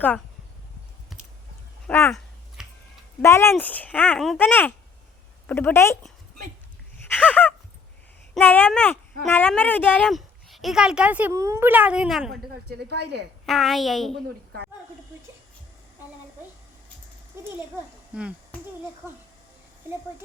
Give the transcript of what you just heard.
ആ, ബാലൻസ്. ആ, അങ്ങനെ തന്നെ. പൊട്ടി പൊട്ടേ. നല്ലമ്മ, നല്ലമ്മയുടെ വിചാരം ഇത് കളിക്കാൻ സിമ്പിളാണ് എന്നാണ്. പണ്ട് കളിച്ചല്ലേ, ഇപ്പൊ ആയില്ലേ? ആ, ആയി ആയി. മുമ്പ്. പോയി ഇതിലേക്ക്. ഇതിലേക്ക്. ഇതിലെ പോയിട്ട്.